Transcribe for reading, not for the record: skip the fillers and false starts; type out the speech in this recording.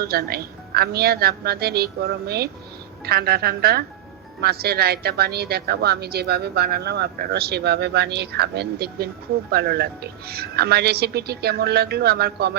জানাই। আমি আজ আপনাদের এই গরমে ঠান্ডা ঠান্ডা মাছের রায়তা বানিয়ে দেখাবো। আমি যেভাবে বানালাম আপনারাও সেভাবে বানিয়ে খাবেন, দেখবেন খুব ভালো লাগবে। আমার রেসিপিটি কেমন লাগলো আমার কমেন্ট।